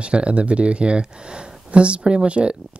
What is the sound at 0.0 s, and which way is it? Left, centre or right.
Speech, right.